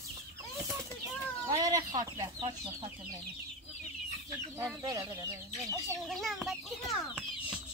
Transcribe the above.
بره خاک بره، خاک بره، خاک بره. بره، بره، بره، بره.